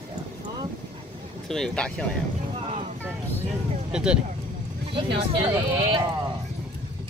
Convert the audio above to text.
这边有大象呀，在这里。